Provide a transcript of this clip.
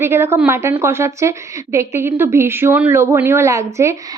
এদিকে দেখো মাটন কষাচ্ছে, দেখতে কিন্তু ভীষণ লোভনীয় লাগছে।